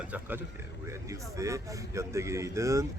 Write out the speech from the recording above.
작가죠. 예, 우리 앤디우스의 연대 길이는